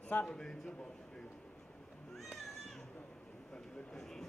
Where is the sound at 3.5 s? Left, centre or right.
Centre.